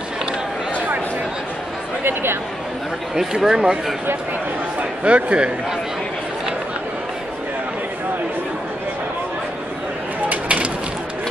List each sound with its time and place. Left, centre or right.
3.2 s speech: centre
4.7 s speech: right
10.3 s a sound: right